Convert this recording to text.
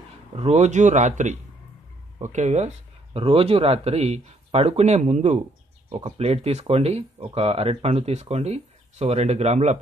రోజు రాత్రి, okay viewers, రోజు రాత్రి పడుకునే ముందు ఒక ప్లేట్ తీసుకోండి, ఒక అరటిపండు తీసుకోండి. సో 2 గ్రాముల